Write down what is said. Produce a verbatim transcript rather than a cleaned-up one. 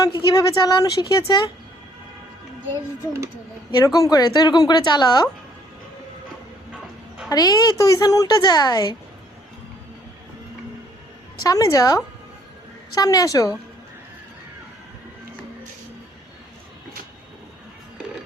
তোমাকে কিভাবে চালানো শিখিয়েছে? এরকম করে। তো এরকম করে চালাও। আরে তো ইসান উল্টা যায়। সামনে যাও, সামনে আসো।